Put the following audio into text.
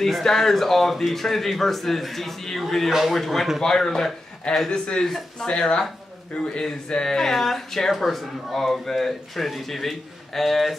The stars of the Trinity versus DCU video, which went viral there. This is Sarah, who is chairperson of Trinity TV.